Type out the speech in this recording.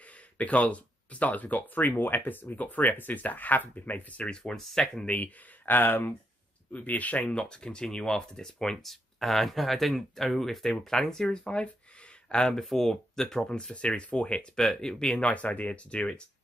Because, for starters, we've got three episodes that haven't been made for Series 4, and secondly, it would be a shame not to continue after this point. I don't know if they were planning Series 5 before the problems for Series 4 hit, but it would be a nice idea to do it.